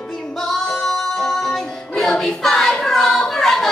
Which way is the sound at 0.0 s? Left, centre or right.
Centre.